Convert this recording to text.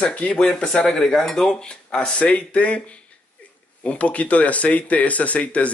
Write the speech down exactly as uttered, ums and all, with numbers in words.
Aquí voy a empezar agregando aceite, un poquito de aceite, ese aceite es